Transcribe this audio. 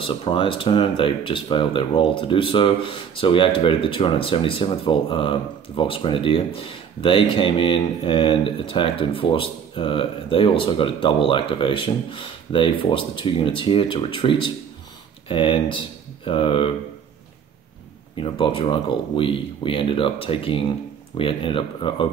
Surprise turn. They just failed their roll to do so. So we activated the 277th Volksgrenadier. They came in and attacked and forced, they also got a double activation. They forced the two units here to retreat, and you know, Bob's your uncle. We ended up taking, we ended up